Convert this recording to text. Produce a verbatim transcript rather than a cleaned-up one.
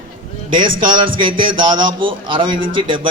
Day స్కాలర్స్కి అయితే దాదాపు అరవై నుంచి డెబ్బై.